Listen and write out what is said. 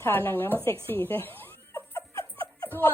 ท่านั่งนะมาเซ็กซี่แท้